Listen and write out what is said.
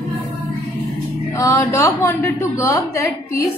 Dog wanted to gulp that piece.